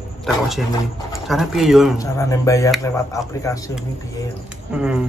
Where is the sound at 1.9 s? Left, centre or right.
Centre.